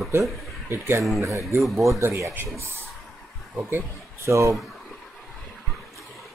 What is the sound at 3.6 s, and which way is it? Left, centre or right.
Speech, right.